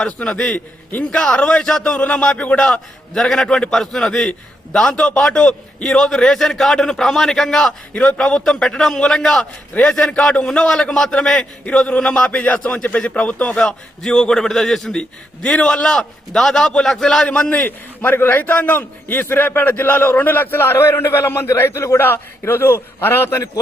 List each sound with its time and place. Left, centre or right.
0.0 s a man's voice: centre
3.2 s a man's voice: centre
17.6 s a man's voice: left